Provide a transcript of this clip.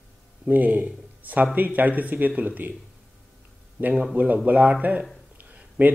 මේ සති චෛතසිකය තුල තියෙනවා. දැන් ඔබලාට මේ